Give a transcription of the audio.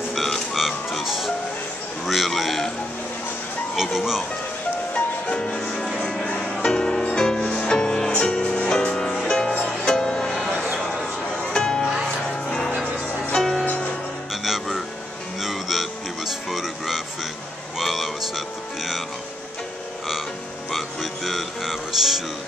That I'm just really overwhelmed. I never knew that he was photographing while I was at the piano, but we did have a shoot.